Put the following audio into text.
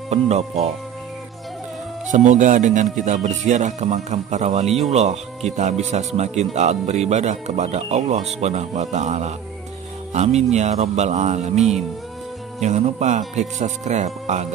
Pendopo. Semoga dengan kita berziarah ke makam para waliullah, kita bisa semakin taat beribadah kepada Allah Subhanahu wa Ta'ala. Amin ya Rabbal Alamin. Jangan lupa klik subscribe agar